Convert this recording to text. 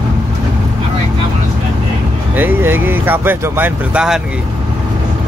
Iya, iki kabeh do main bertahan iki.